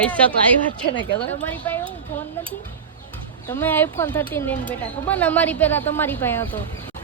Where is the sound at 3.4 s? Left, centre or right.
Centre.